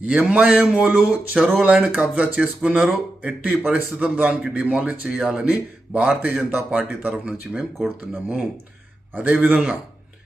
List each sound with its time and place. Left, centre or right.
0.0 s speech: right
1.4 s speech: centre
1.6 s speech: right
5.4 s speech: right